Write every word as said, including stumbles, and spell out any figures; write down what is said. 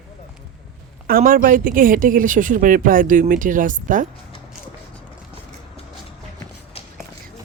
আমার বাড়ি থেকে হেঁটে গেলে শ্বশুর বাড়ির প্রায় দুই মিনিটের রাস্তা।